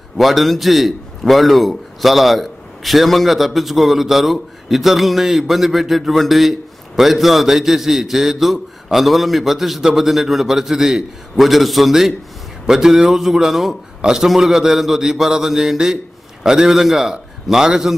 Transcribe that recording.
వాటి నుంచి వాళ్ళు చాలా క్షేమంగా తప్పించుకోగలుగుతారు. ఇతరులని ఇబ్బంది పెట్టేటువంటి ప్రయత్నాలు దయచేసి చేయొద్దు. అందువల్ల మీ ప్రతిష్ట దెబ్బతినేటువంటి పరిస్థితి గోచరిస్తుంది. ప్రతిరోజు కూడాను అష్టమూలికా తైలంతో దీపారాధన చేయండి. అదేవిధంగా నాగచంద్ర.